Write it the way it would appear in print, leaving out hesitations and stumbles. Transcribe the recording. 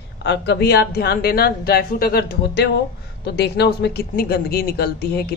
और कभी आप ध्यान देना, ड्राई फ्रूट अगर धोते हो तो देखना उसमें कितनी गंदगी निकलती है।